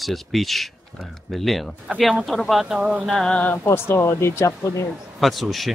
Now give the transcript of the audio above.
Peach, bellino. Abbiamo trovato un posto di giapponese. Fa sushi.